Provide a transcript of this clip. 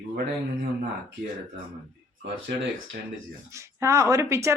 ഇവിടെ എങ്ങനെ ഒന്ന് ആക്കിയെടുത്താൽ മതി, കുറച്ചുകൂടെ എക്സ്റ്റെൻഡ് ചെയ്യണം. ആ ഒരു പിക്ചർ.